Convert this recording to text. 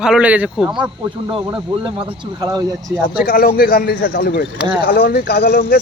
ভালো লেগেছে খুব। আমার প্রচন্ড, মানে বললে মাথার চুল খারাপ হয়ে যাচ্ছে। সবচেয়ে কালো অঙ্গে গান চালু করেছে, সবচেয়ে কালো অঙ্গে, কালো অঙ্গে।